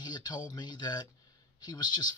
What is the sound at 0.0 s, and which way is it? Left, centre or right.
Speech, left.